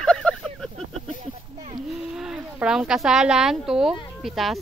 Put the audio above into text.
From Kasalan to Pitas.